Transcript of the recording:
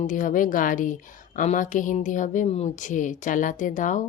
হিন্দি হবে গাড়ি। আমাকে হিন্দি হবে মুঝে। চালাতে দাও।